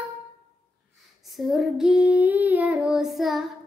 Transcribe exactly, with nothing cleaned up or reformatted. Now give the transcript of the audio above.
സ്വർഗീയ റോസ.